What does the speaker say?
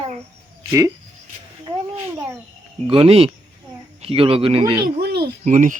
কি গনি? কি করবা গনি দিয়ে? গুনি। গুনি।